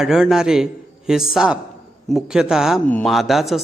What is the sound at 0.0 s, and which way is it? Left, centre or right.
A man's voice, centre.